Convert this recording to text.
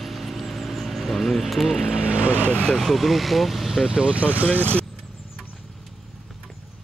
Vanno in su, questo è il terzo gruppo, 7-8 atleti.